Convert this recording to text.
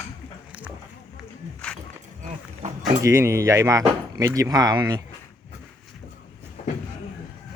เมื่อกี้นี่ใหญ่มาก เมตร 25 มั้งนี่